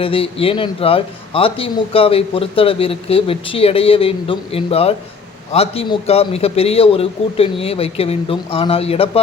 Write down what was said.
ஏனென்றால் அதிமுகவை பொறுத்தளவிற்கு வெற்றியடைய வேண்டும் என்றால் அதிமுக மிகப்பெரிய ஒரு கூட்டணியை வைக்க வேண்டும். ஆனால்.